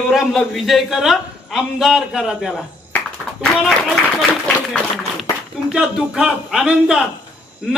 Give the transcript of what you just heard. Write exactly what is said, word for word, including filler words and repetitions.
देवरामला विजय करा, आमदार करा त्याला. तुम्हाला काही कमी पडू देणार नाही. तुमच्या दुःखात, आनंदात.